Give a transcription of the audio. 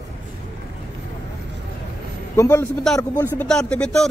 Kumpul sebentar, kumpul sebentar, TB Tour.